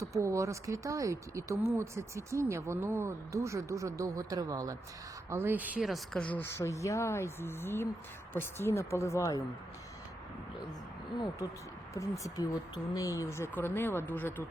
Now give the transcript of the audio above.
Поступово розквітають, і тому це цвітіння, воно дуже-дуже довго тривале. Але ще раз скажу, що я її постійно поливаю. Ну, тут, в принципі, от у неї вже коренева дуже тут.